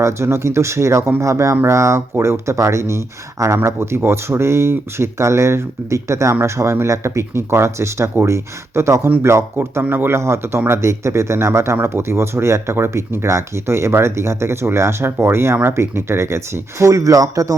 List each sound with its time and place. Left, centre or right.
0.0 s speech: right
16.9 s speech: right